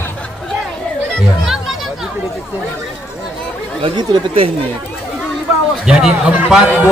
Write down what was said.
Iya. Bagitu depe teknik. Jadi empat buah.